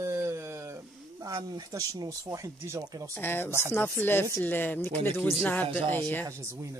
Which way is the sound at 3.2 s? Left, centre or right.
Left.